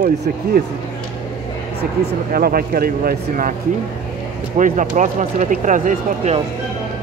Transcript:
Isso aqui ela vai querer, vai assinar aqui. Depois da próxima você vai ter que trazer esse papel.